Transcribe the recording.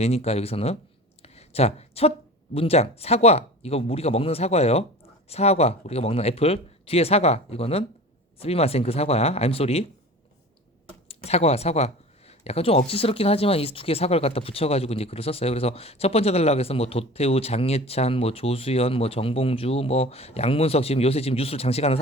왜니까 여기서는. 자, 첫 문장 사과. 이거 우리가 먹는 사과예요. 사과. 우리가 먹는 애플. 뒤에 사과. 이거는 すみません 그 사과야. I'm sorry. 사과, 사과. 약간 좀 억지스럽긴 하지만 이 두 개 사과를 갖다 붙여가지고 이제 글을 썼어요. 그래서 첫 번째 단락에서 뭐 도태우, 장예찬, 뭐 조수연, 뭐 정봉주, 뭐 양문석 지금 요새 지금 뉴스 장시간.